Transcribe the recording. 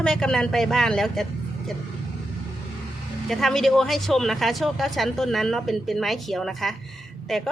แม่กำนันไปบ้านแล้วจะ ทำวิดีโอให้ชมนะคะ โชคเก้าชั้นต้นนั้นเนาะเป็นไม้เขียวนะคะ แต่ก็